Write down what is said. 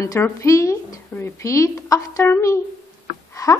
And repeat, repeat after me. H.